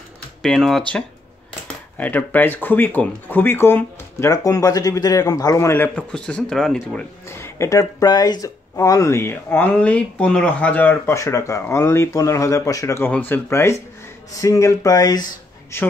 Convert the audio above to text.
পেনও আছে। আর এটার প্রাইস খুবই কম, খুবই কম। যারা কম বাজেটের ভিতরে এরকম ভালো মানের ল্যাপটপ খুঁজতেছেন, তারা নিতে পারেন। এটার প্রাইস অনলি 15,500 টাকা, অনলি 15,500 টাকা wholesale price, single price.